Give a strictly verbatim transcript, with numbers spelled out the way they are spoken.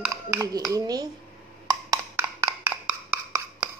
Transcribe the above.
Gigi ini.